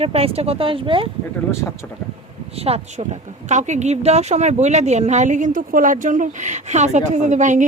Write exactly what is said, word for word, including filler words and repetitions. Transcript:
প্রাইসটা কত আসবে? এটা হলো সাতশো টাকা। সাতশো টাকা। কাউকে গিফট দেওয়ার সময় বইলা দিয়ে, নাহলে কিন্তু খোলার জন্য আসার সাথে ভাঙে।